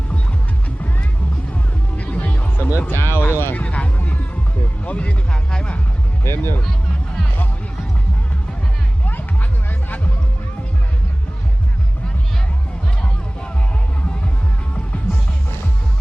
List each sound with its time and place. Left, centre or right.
2.0 s music: left
2.9 s a sound: left
3.5 s vehicle: left
4.8 s speech: left
5.5 s music: centre
6.2 s speech: left
9.0 s music: left